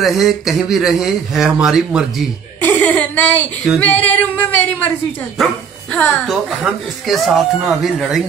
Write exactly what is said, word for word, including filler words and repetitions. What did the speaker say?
रहे कहीं भी रहे, है हमारी मर्जी। नहीं, मेरे रूम में मेरी मर्जी चलती है। हाँ। तो हम इसके साथ में अभी लड़ेंगे।